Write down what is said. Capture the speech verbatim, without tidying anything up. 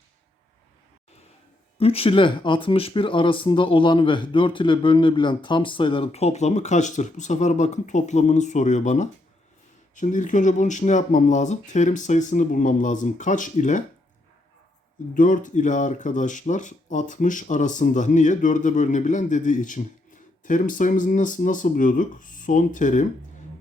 üç ile altmış bir arasında olan ve dört ile bölünebilen tam sayıların toplamı kaçtır? Bu sefer bakın toplamını soruyor bana. Şimdi ilk önce bunun için ne yapmam lazım? Terim sayısını bulmam lazım. Kaç ile? dört ile arkadaşlar altmış arasında. Niye? dörde bölünebilen dediği için. Terim sayımızı nasıl, nasıl buluyorduk? Son terim.